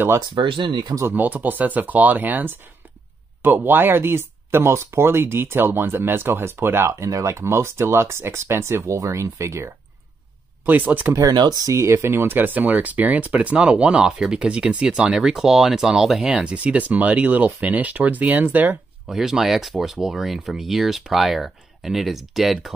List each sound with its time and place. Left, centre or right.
0.3 s speech: right
1.0 s speech: right
7.1 s speech: right
10.6 s speech: right
11.3 s speech: right
11.7 s speech: right
19.0 s speech: centre